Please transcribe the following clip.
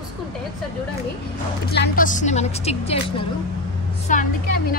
చూసుకుంటే ఒకసారి చూడండి, ఇట్లా అంటే వస్తుంది మనకి, స్టిక్ చేసినారు. సో అందుకే.